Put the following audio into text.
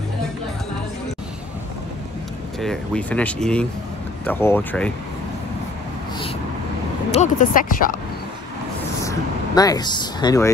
Okay, we finished eating the whole tray. Look, it's a sex shop. Nice. Anyway.